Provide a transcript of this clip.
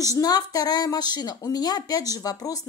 Нужна вторая машина. У меня опять же вопрос.